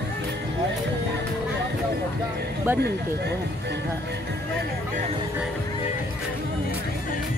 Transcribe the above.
Bến Ninh Kiều của Cần Thơ.